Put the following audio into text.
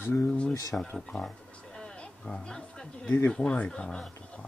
ズーム社とかが出てこないかなとか。